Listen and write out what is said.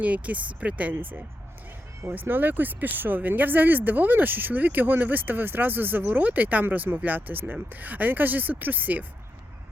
Якісь претензії. Ось, ну але якось пішов він. Я взагалі здивована, що чоловік його не виставив зразу за ворота і там розмовляти з ним. А він каже, затрусів.